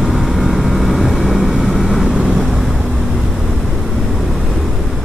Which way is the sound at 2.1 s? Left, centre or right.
Centre.